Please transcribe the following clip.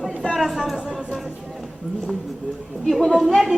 Зараз, зараз, зараз, зараз. І головне,